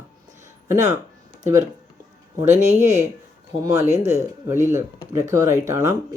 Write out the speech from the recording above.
ஆனால் இவர் உடனேயே கோமாலேருந்து வெளியில் ரெக்கவர் ஆகிட்டாலாம்.